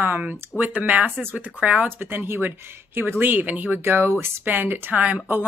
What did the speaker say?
with the masses, with the crowds, but then he would leave and he would go spend time alone.